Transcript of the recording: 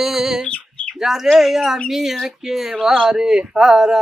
যারে আমি একেবারে হারা।